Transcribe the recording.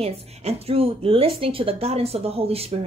And through listening to the guidance of the Holy Spirit.